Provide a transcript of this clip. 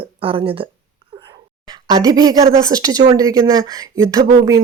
പറഞ്ഞത്. അതിഭീകരത സൃഷ്ടിച്ചുകൊണ്ടിരിക്കുന്ന യുദ്ധഭൂമിയിൽ.